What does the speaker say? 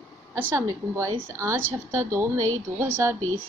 अस्सलाम वालेकुम बॉयज़, आज हफ्ता 2 मई 2020।